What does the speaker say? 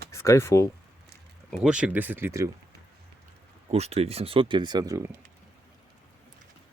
Skyfall. Горщик 10 літрів. Коштує 850 гривень.